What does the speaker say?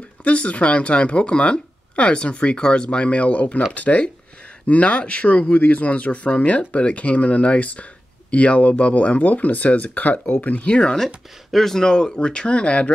This is Primetime Pokemon. I have some free cards by mail to open up today. Not sure who these ones are from yet, but it came in a nice yellow bubble envelope and it says cut open here on it. There's no return address.